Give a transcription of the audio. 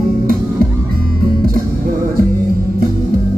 잠궈진.